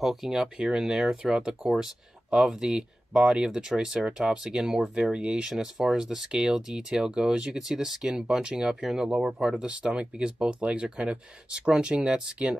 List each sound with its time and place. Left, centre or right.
0.0 s speech: centre
0.4 s speech: right
0.8 s speech: centre
5.5 s speech: centre
9.1 s speech: centre
9.6 s speech: right